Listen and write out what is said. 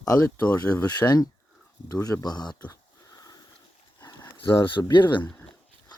Але теж вишень дуже багато. Зараз обірвемо.